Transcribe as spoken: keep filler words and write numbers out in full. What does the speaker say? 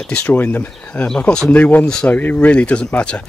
destroying them. Um, I've got some new ones, so it really doesn't matter.